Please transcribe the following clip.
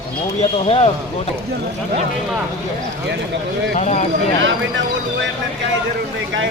મોવિયા તો હે.